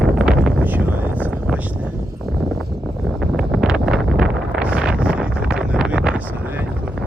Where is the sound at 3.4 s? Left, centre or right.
Centre.